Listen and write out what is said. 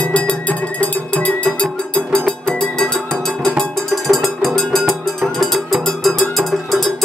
(no speech)